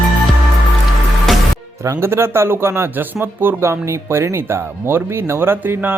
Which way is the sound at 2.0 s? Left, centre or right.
Right.